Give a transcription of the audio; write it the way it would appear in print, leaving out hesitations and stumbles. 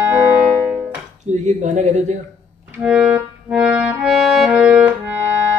तो देखिए गाना कैसे बजेगा।